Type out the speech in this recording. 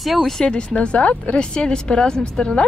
Все уселись назад, расселись по разным сторонам.